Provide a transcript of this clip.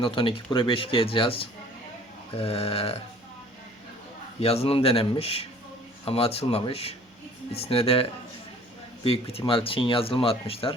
Note 12 Pro 5G cihaz. Yazılım denenmiş ama açılmamış. İçine de büyük bir ihtimal Çin yazılımı atmışlar.